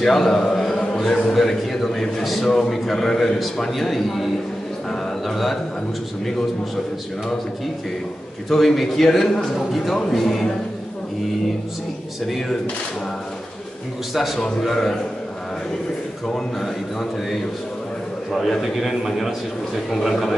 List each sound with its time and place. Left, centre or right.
0.0 s a man's voice: centre
0.5 s music: centre
1.3 s a man's voice: centre
8.5 s a man's voice: centre
9.6 s a man's voice: centre
12.3 s a man's voice: centre
14.1 s a man's voice: centre
14.7 s a man's voice: centre
16.6 s a man's voice: centre